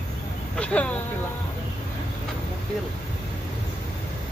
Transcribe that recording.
Mobil lah. Mobil.